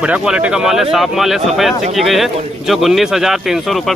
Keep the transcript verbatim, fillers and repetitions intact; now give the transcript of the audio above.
बढ़िया क्वालिटी का माल है, साफ माल है, सफाई अच्छी की गई है, जो उन्नीस हजार तीन सौ रुपये।